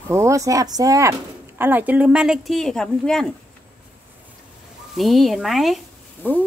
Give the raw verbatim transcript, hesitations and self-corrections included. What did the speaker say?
โอ้แซ่บแซ่บอร่อยจนลืมบ้านเลขที่ค่ะเพื่อนๆ นี่เห็นไหมบู